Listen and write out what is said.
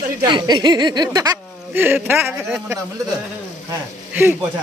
আমার নাম বুঝলে তো? হ্যাঁ।